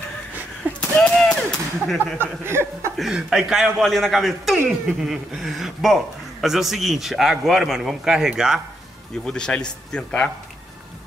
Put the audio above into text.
Aí cai a bolinha na cabeça. Tum! Bom, fazer o seguinte, agora, mano, vamos carregar e eu vou deixar eles tentar.